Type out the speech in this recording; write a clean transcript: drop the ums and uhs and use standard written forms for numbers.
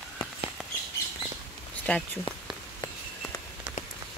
Statue.